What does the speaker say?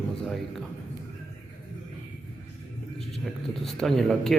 Mozaika. Jeszcze jak to dostanie lakieru.